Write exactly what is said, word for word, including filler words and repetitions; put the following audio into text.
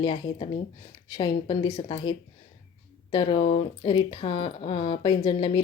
आहेत आणि शाईन पण दिसत आहेत. तर रिठा पैंजणला मी.